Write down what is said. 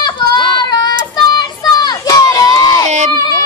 Get it!